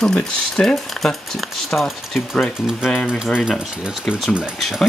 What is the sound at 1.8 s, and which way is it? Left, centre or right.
Speech, centre.